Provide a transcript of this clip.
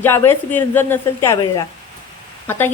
ज्यावेळेस विरंजन नसेल त्यावेळेला. आता.